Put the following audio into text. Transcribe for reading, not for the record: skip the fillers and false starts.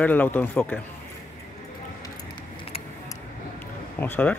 El autoenfoque. Vamos a ver.